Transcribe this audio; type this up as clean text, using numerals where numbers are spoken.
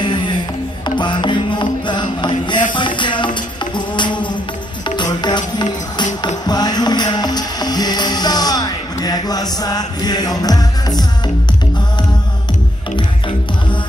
По минутам, а не по дням. Только в них утопаю я. Мне глаза ее нравятся.